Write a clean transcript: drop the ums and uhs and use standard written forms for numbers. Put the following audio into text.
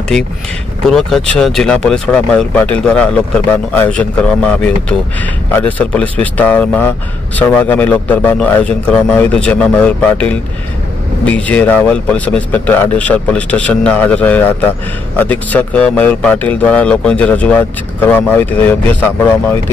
હતી. પૂર્વ કચ્છ જિલ્લા પોલીસ વડા મયુર પાટીલ દ્વારા લોક દરબારનું આયોજન કરવામાં આવ્યું હતું. આડેસર પોલીસ વિસ્તારમાં સણવા ગામે લોક દરબારનું આયોજન કરવામાં આવ્યું હતું, જેમાં મયુર પાટીલ, બીજે Raval, police sub inspector, Adesar police સ્ટેશનના હાજર રહ્યા હતા. અધિક્ષક મયુર પાટીલ દ્વારા લોકોની જે રજૂઆત કરવામાં આવી હતી તે યોગ્ય સાંભળવામાં આવી હતી.